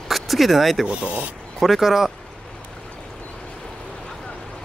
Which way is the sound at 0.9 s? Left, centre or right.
Right.